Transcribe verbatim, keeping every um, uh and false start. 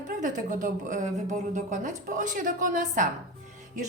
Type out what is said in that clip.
Naprawdę tego do, wyboru dokonać, bo on się dokona sam.